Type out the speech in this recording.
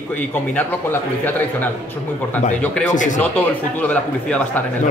Y combinarlo con la publicidad tradicional, eso es muy importante. Yo creo que no todo el futuro de la publicidad va a estar en el